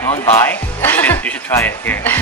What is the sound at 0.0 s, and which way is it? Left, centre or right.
Speech, centre.